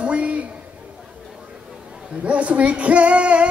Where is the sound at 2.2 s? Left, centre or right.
Right.